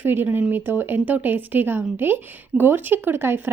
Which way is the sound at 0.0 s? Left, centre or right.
Right.